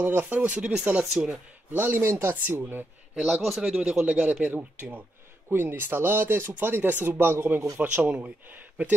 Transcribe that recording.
Andate a fare questo tipo di installazione, l'alimentazione è la cosa che dovete collegare per ultimo. Quindi installate, fate i test su banco come facciamo noi. Mettete